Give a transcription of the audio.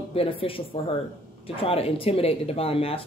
Beneficial for her to try to intimidate the Divine Masculine.